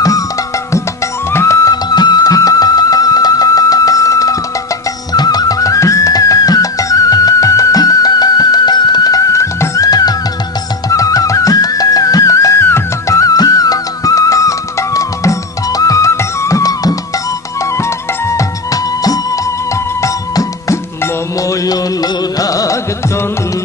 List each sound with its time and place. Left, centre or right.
1.3 s music: left
1.6 s music: left
5.1 s music: left
12.6 s music: left
13.2 s music: left